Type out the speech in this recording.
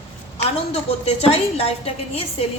আনন্দ করতে চাই, লাইফটাকে নিয়ে।